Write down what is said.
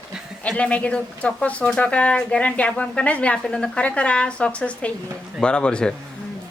એટલે મેં કીધું ચોક્કસ 100% ગેરંટી આપો એમ કરીને જ મેં આપેલું ને ખરેખર આ સક્સેસ થઈ ગયું. બરાબર છે.